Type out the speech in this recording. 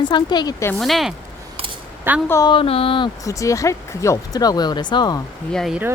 상태이기 때문에 딴 거는 굳이 할 그게 없더라고요. 그래서 이 아이를.